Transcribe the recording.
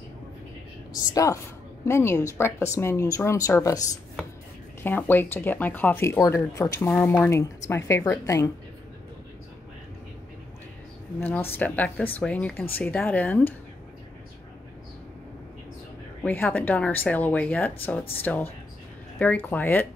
stuff. Menus, breakfast menus, room service. Can't wait to get my coffee ordered for tomorrow morning. It's my favorite thing. And then I'll step back this way and you can see that end. We haven't done our Sailaway yet, so it's still very quiet.